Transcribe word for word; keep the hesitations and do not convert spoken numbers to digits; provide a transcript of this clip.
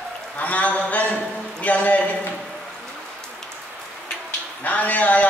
Amagan uyanga liki. Nane aya.